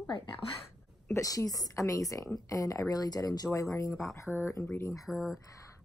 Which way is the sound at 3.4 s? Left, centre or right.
Left.